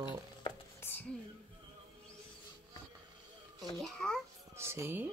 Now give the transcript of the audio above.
Sí. ¿Sí?